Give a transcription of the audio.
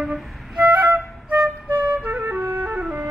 (no speech)